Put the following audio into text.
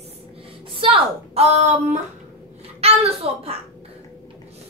So, and the sword pack.